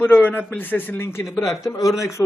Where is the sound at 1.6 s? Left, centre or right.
Left.